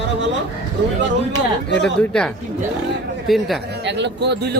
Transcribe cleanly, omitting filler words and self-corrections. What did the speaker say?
এটা দুইটা, তিনটা। 1 লক্ষ 2।